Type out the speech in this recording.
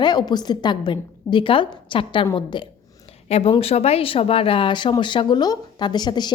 উপস্থিত থাকবেন বিকাল 4টার মধ্যে এবং সবাই সবার সমস্যাগুলো তাদের সাথে।